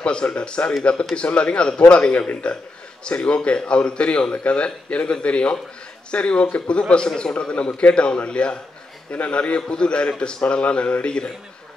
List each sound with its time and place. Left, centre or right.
0.0 s a man's voice: left